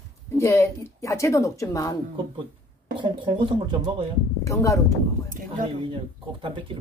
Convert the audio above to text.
이제 야채도 녹지만 그 뭐, 콩 같은 걸 좀 먹어요? 견과류 좀 먹어요. 아니, 왜냐, 꼭 단백질을.